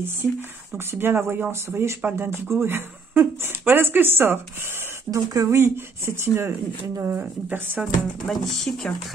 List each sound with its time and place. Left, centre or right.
0.9 s speech: right
5.1 s speech: right
7.5 s speech: right
8.3 s speech: centre